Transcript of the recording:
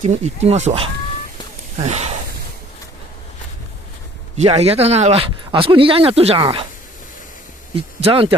行ってみますわ。いや、嫌だな。あそこ2台になっとるじゃん。ザンって。